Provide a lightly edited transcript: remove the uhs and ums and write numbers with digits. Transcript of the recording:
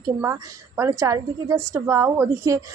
মা, মানে চারিদিকে জাস্ট ওয়াও। ওদিকে।